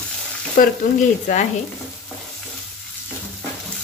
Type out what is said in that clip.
परतून घ्यायचं आहे.